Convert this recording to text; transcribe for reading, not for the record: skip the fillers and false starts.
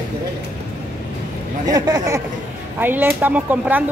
Ahí le estamos comprando.